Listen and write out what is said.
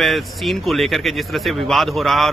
Scene को लेकर के जिस तरह से विवाद हो रहा है।